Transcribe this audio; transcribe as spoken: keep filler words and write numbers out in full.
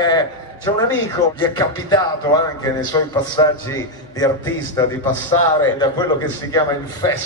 C'è un amico, gli è capitato anche nei suoi passaggi di artista di passare da quello che si chiama il festival.